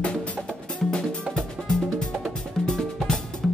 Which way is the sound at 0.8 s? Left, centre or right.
Centre.